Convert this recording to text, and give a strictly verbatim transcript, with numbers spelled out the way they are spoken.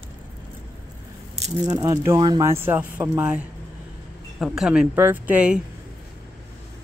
I'm gonna adorn myself for my upcoming birthday.